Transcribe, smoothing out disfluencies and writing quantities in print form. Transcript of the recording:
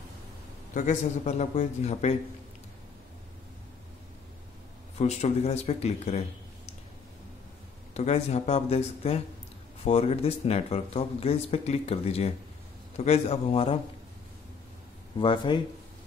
तो गाइस सबसे पहले आपको यहाँ पे फुल स्टॉप दिख रहा है, इस पर क्लिक करें। तो गाइस यहाँ पे आप देख सकते हैं forget this network, तो आप गाइस इस पर क्लिक कर दीजिए। तो गाइस अब हमारा वाईफाई।